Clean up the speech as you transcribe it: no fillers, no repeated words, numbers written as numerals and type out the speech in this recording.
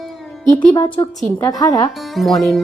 ইতিবাচক চিন্তাধারা মনের।